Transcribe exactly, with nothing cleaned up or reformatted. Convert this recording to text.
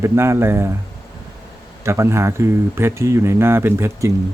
เป็นหน้า rare แต่ปัญหาคือเพชรที่อยู่ในหน้าเป็นเพชรจริง